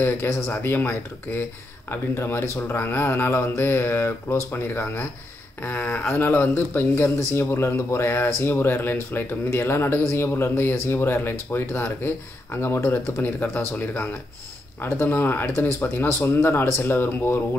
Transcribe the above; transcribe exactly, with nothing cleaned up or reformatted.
Cases அதிகமாகிட்டுருக்கு அப்படின்ற மாதிரி சொல்கிறாங்க. அதனால் வந்து க்ளோஸ் பண்ணியிருக்காங்க. அதனால் வந்து இப்போ இங்கேருந்து சிங்கப்பூர்லேருந்து போகிற Singapore airlines flight மீதி எல்லா நாட்டுக்கும் சிங்கப்பூர்லேருந்து சிங்கப்பூர் ஏர்லைன்ஸ் போயிட்டு தான் இருக்குது. அங்கே மட்டும் ரத்து பண்ணியிருக்கிறதா சொல்லியிருக்காங்க. அடுத்த நாள் அடுத்த நியூஸ் பார்த்தீங்கன்னா, சொந்த நாடு செல்ல விரும்புவோர்.